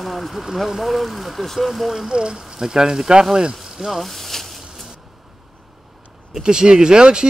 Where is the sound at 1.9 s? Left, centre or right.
Centre.